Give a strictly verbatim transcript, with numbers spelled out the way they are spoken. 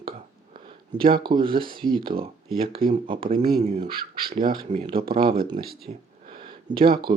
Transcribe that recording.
Дякую за світло, яким опромінюєш шлях мій до праведності. Дякую.